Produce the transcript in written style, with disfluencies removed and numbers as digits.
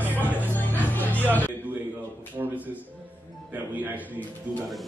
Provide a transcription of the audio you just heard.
Do their performances that we actually do got to.